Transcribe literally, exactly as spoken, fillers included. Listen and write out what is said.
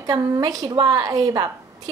แกมไม่คิดว่าไอ้แบบ